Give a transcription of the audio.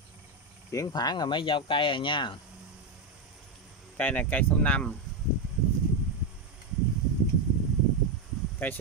Chuyển khoản rồi mới giao cây rồi nha. Cây này cây số 5. Cây số